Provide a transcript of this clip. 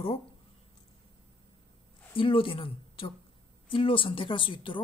1로 되는, 즉 1로 선택할 수 있도록.